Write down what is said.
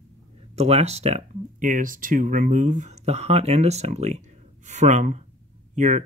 The last step is to remove the Hotend assembly from your